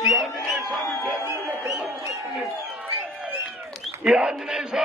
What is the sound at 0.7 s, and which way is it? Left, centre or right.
Speech, centre.